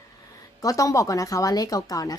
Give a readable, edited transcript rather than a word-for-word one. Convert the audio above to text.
ก็ต้องบอกก่อนนะคะว่าเลขเก่าๆนะ